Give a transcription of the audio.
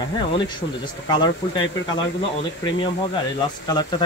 হ্যাঁ, অনেক সুন্দর, জাস্ট কালারফুল টাইপের কালারগুলো অনেক প্রিমিয়াম হবে। আর এই লাস্ট কালারটা।